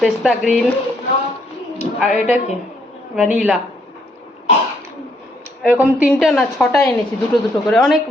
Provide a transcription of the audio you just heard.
পেস্তা গ্রিন, আর এটা কি ভ্যানিলা। এরকম তিনটা না ছটা এনেছি, দুটো দুটো করে। অনেক।